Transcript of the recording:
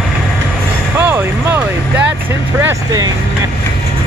Holy moly, that's interesting.